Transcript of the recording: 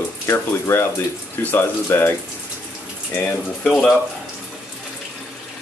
Carefully grab the two sides of the bag and we'll fill it up.